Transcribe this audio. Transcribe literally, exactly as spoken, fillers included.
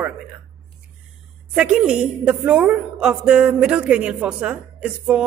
Secondly, the floor of the middle cranial fossa is formed.